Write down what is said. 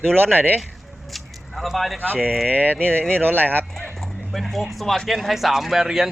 ดูรถหน่อยดิ ตามสบายเลยครับ เชดนี่รถอะไรครับ เป็นโฟล์คสวาเกน Type 3 Variant.